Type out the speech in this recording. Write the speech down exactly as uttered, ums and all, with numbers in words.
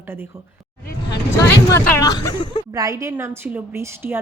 দেখো। জয় মা তারা। ব্রাইডের নাম ছিল বৃষ্টি। আর।